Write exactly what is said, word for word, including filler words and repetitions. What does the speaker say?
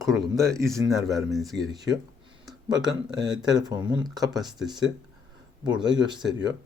Kurulumda izinler vermeniz gerekiyor. Bakın, e, telefonumun kapasitesi burada gösteriyor.